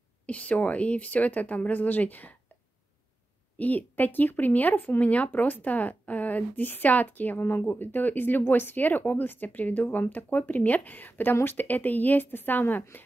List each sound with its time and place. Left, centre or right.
0.3 s speech: left
3.5 s speech: left